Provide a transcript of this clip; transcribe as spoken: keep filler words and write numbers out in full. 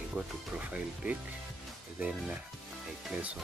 Go to profile pic, then I place on.